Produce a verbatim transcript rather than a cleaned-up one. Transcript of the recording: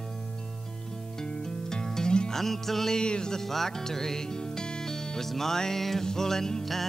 And to leave the factory was my full intent.